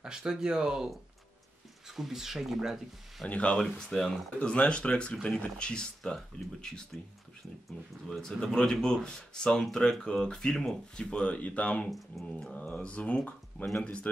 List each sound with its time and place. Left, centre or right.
0.0 s speech: centre
1.9 s speech: centre
3.3 s speech: centre
3.6 s speech: centre
8.1 s speech: centre
11.9 s speech: centre
12.5 s speech: left